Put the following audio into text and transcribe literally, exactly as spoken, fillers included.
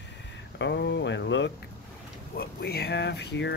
Oh, and look what we have here.